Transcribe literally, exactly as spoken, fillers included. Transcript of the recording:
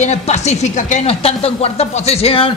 Viene Pacífica, que no es tanto en cuarta posición.